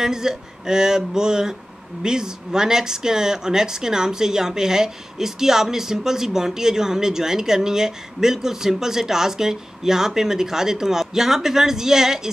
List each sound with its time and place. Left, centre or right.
0.0 s speech: centre